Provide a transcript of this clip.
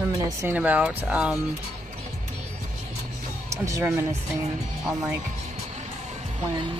Reminiscing about, I'm just reminiscing on like when